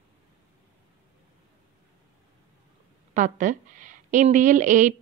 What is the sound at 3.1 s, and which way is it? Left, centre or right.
A woman's voice, right.